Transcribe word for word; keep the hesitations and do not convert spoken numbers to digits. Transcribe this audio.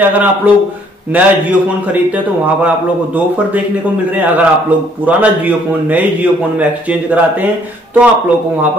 अगर आप लोग नया जियो फोन खरीदते हैं तो वहां पर आप लोगों को दो ऑफर देखने को मिल रहे हैं। अगर आप लोग पुराना जियो फोन नए जियो फोन में एक्सचेंज कराते हैं तो आप लोगों को वहां पर।